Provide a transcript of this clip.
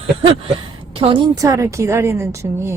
견인차를 기다리는 중이에요.